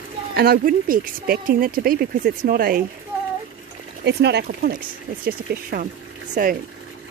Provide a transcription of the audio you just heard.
And I wouldn't be expecting that to be, because it's not aquaponics, it's just a fish farm. So.